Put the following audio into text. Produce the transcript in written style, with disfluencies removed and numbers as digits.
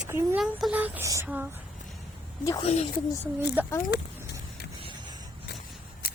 Cream lang palagi siya. Hindi ko alam kung saan yung daan.